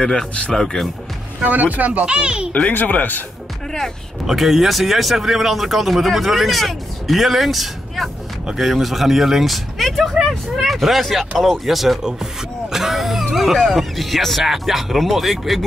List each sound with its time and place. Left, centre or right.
0.0 s speech: centre
1.4 s speech: right
2.0 s speech: centre
2.5 s speech: left
4.3 s speech: centre